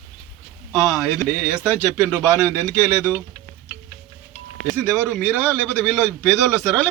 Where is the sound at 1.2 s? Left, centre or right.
Left.